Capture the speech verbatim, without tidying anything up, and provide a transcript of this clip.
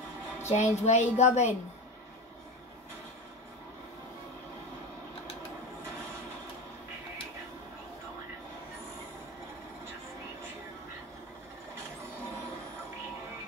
James, where are you going? Okay, hold on. Just need to. Okay.